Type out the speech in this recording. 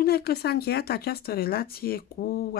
Spune că s-a încheiat această relație cu